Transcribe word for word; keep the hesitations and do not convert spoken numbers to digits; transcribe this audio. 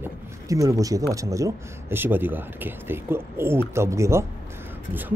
뒷면을 보시게도 마찬가지로 ash body가 이렇게 돼 있고요. 오, 따 무게가.